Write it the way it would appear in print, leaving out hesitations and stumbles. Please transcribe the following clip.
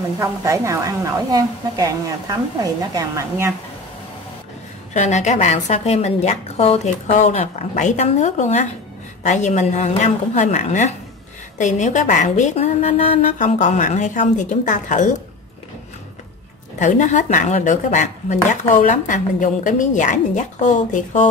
Mình không thể nào ăn nổi ha, nó càng thấm thì nó càng mặn nha. Rồi nè các bạn, sau khi mình vắt khô thì khô là khoảng 7-8 nước luôn á. Tại vì mình ngâm cũng hơi mặn á. Thì nếu các bạn biết nó không còn mặn hay không thì chúng ta thử nó hết mặn là được các bạn. Mình vắt khô lắm nè, mình dùng cái miếng vải mình vắt khô thì khô.